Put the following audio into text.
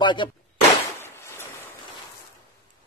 Bai ke.